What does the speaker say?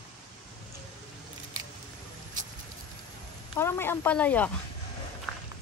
Parang may ampalaya.